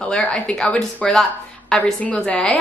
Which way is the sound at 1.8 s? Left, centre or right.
Left.